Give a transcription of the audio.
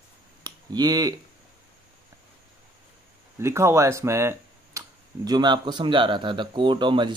ये लिखा हुआ है इसमें जो मैं आपको समझा रहा था, the court of.